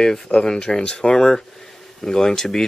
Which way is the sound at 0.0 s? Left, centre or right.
Centre.